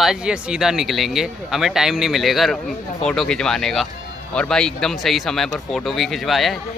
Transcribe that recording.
आज ये सीधा निकलेंगे, हमें टाइम नहीं मिलेगा फ़ोटो खिंचवाने का। और भाई एकदम सही समय पर फ़ोटो भी खिंचवाया है।